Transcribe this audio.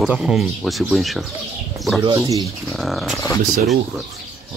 بتاعهم واسيبه ينشف براحته. دلوقتي ما أركبوش بالصاروخ. دلوقتي.